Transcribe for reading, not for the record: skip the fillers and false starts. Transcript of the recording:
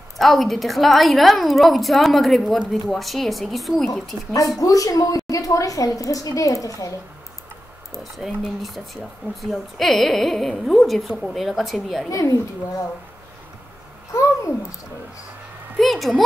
წავიდეთ ეხლა, აი რა, რა ვიცი, ძალიან მაგრები ვართ ბედვარში, ესე იგი სულ ვიგებთ თითქმის. აი გუშინ მოვიგეთ ორი ხელი, დღეს კიდე ერთი ხელი. ეს რენდენ დისტანცია ხუთზე ავწი. ლურჯებს უყურე რა კაცები არიან. მე მივდივარ აუ. გამომასწრე ეს. ბიჭო.